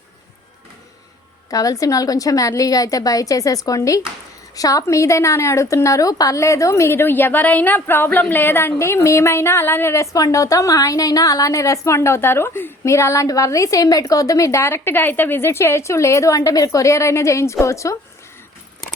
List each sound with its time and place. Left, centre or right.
1.5 s a woman's voice: left